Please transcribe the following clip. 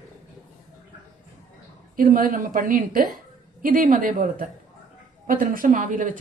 இது மாதிரி நம்ம பண்ணிட்டு இதையும் அதே போலത്തെ 10 நிமிஷம் ஆவியில் வச்சு.